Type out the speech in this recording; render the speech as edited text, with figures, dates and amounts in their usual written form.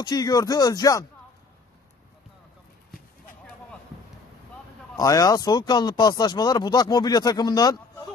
İyi gördü Özcan. Ayağı soğukkanlı paslaşmalar Budak Mobilya takımından.